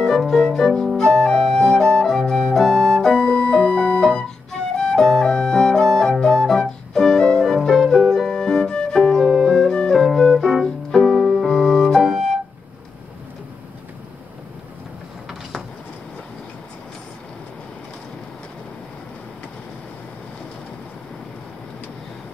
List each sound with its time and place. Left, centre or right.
0.2 s flute: centre
2.6 s music: centre
3.1 s music: left
4.0 s flute: centre
10.6 s keyboard: centre
11.4 s flute: centre